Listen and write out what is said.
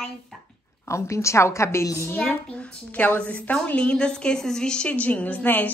Então. Vamos pentear o cabelinho, que elas estão lindas com esses vestidinhos, né,